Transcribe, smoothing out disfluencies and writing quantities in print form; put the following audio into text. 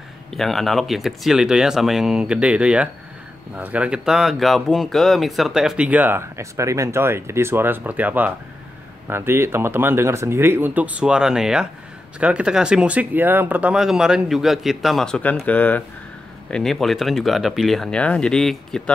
Yang analog yang kecil itu ya, sama yang gede itu ya. Nah, sekarang kita gabung ke mixer TF3. Eksperimen coy. Jadi suara seperti apa? Nanti teman-teman dengar sendiri untuk suaranya ya. Sekarang kita kasih musik. Yang pertama kemarin juga kita masukkan ke ini Polytron juga ada pilihannya. Jadi kita